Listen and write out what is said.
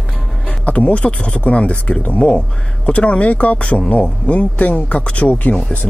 あともう一つ補足なんですけれども、こちらのメーカーオプションの運転拡張機能です。